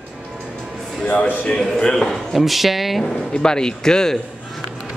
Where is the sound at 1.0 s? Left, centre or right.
Left.